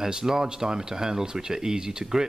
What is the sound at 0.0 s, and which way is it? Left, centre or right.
Speech, centre.